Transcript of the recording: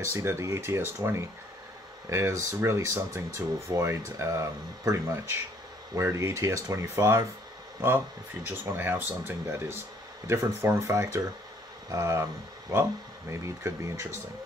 I see that the ATS-20 is really something to avoid, pretty much. Where the ATS-25, well, if you just want to have something that is a different form factor, well, maybe it could be interesting.